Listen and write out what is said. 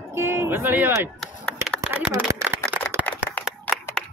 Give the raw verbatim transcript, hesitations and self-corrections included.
के बहुत बढ़िया भाई। ताली मारो।